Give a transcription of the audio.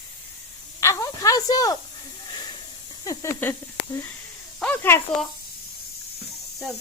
આ હું ખાવશું? હું ખાશો?